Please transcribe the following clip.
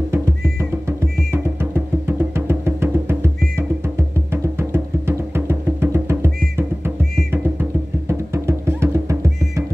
(no speech)